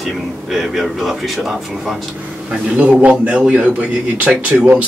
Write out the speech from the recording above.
Team, and we really appreciate that from the fans. And you love a 1-0, you know, but you take 2-1.